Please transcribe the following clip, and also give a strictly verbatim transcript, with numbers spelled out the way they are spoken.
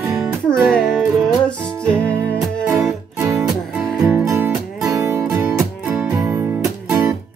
Fred Astaire.